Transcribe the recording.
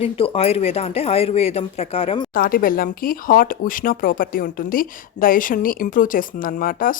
To Ayurveda అంటే ఆయుర్వేదం ప్రకారం తాటి బెల్లంకి హాట్ ఉష్ణ ప్రాపర్టీ ఉంటుంది, డైజెషన్ని ఇంప్రూవ్ చేస్తుంది అనమాట.